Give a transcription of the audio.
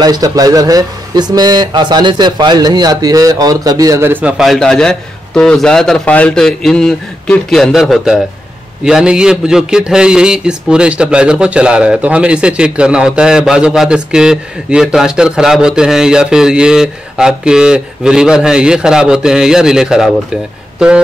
Stabiliser है, इसमें आसानी से फॉल्ट नहीं आती है और कभी अगर इसमें फॉल्ट आ जाए तो ज़्यादातर फॉल्ट इन किट के अंदर होता है। यानी ये जो किट है यही इस पूरे स्टेबलाइज़र को चला रहा है, तो हमें इसे चेक करना होता है। बाज़ औक़ात इसके ये ट्रांजिस्टर ख़राब होते हैं या फिर ये आपके वेरिवर हैं ये ख़राब होते हैं या रिले ख़राब होते हैं। तो